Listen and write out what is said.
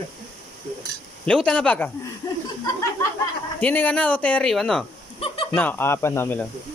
¿Le gustan las vacas? ¿Tiene ganado usted arriba? No. No, ah, pues no, mira.